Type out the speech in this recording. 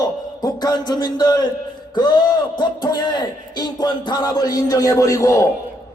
북한 주민들 그 고통의 인권 탄압을 인정해버리고.